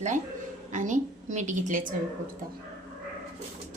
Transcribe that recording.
आहे आणि मीठ घेतले चवीपुरतं.